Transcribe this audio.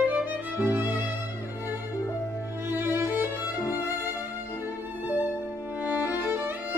(no speech)